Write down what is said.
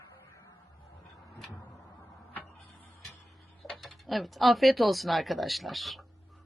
Evet, afiyet olsun arkadaşlar.